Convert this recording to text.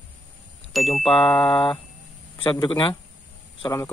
Sampai jumpa episode berikutnya. Assalamualaikum.